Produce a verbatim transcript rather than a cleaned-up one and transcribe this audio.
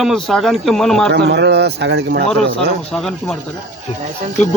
ಸಾಗಾಣಿಕೆ ಮಣ್ಣು ಮಾರ್ತಾರೆ. ಮರಳು ಸಾಗಾಣಿಕೆ ಮರಳು ಸಾಗಾಣಿಕೆ ಮಾಡ್ತಾರೆ. ಈ.